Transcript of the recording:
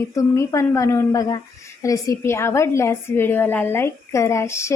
तुम्ही पण बनवून बघा. रेसिपी आवडल्यास व्हिडिओला लाईक करा.